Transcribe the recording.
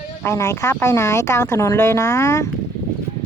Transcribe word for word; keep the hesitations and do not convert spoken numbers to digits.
ไปไหนคะไปไหนกลางถนนเลยนะ